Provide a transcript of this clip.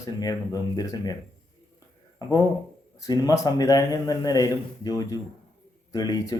സിനിമയായിരുന്നു, ഗംഭീര സിനിമയായിരുന്നു. അപ്പോൾ സിനിമ സംവിധായകൻ എന്ന നിലയിലും ജോജു തെളിയിച്ച.